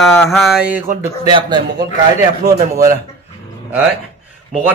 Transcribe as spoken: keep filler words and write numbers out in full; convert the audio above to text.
Hai con đực đẹp này, một con cái đẹp luôn này mọi người này. Đấy, một con.